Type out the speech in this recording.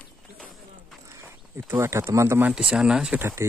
Itu ada teman-teman di sana sudah di.